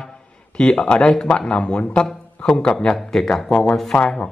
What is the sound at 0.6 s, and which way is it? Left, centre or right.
A man's voice, centre.